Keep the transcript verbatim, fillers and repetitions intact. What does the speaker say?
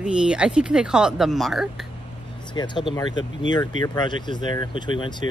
The, I think they call it the Mark. So yeah, it's called the Mark. The New York Beer Project is there, which we went to.